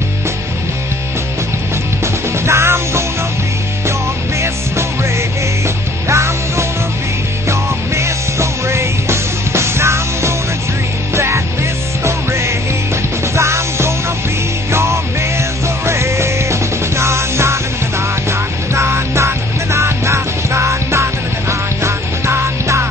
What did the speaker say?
I'm gonna be your mystery. I'm gonna be your mystery. I'm gonna dream that mystery. I'm gonna be your misery. Na na na na na na na na na na na na na na na na na na.